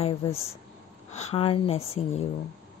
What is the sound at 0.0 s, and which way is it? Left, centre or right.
Speech, left.